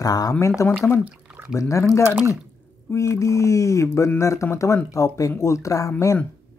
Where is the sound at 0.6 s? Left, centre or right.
Left.